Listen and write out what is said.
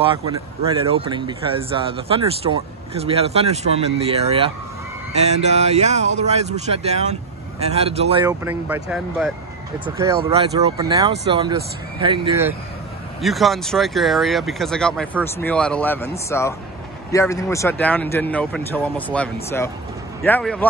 When right at opening because the thunderstorm, because we had a thunderstorm in the area, and yeah, all the rides were shut down and had a delay opening by 10, but it's okay, all the rides are open now. So I'm just heading to the Yukon Striker area because I got my first meal at 11. So yeah, everything was shut down and didn't open until almost 11. So yeah, we have